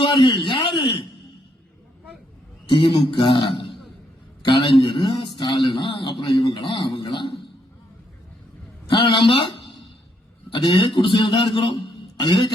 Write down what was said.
யாரு? திமுக, கலைஞர், ஸ்டாலினா, அப்புறம் இவங்களா அவங்களா. ஆனா நம்ம அதே குடிசையில தான் இருக்கிறோம், அதே.